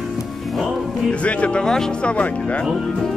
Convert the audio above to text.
Извините, это ваши собаки, да?